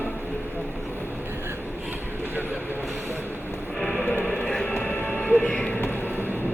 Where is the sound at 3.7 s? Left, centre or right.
Centre.